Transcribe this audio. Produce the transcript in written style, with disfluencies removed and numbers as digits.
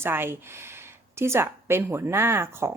ใจ ที่จะเป็นหัวหน้าของ